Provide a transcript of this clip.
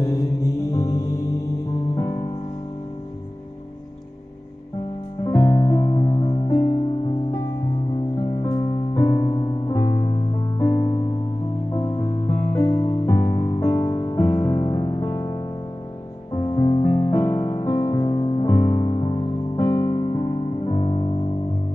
你。